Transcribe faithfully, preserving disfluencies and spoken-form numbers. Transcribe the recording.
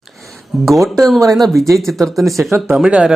Got എന്ന് പറയുന്ന വിജയ് ചിത്രത്തിന് ശേഷം തമിഴ്.